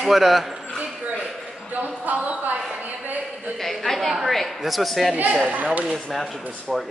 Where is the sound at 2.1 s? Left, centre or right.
Right.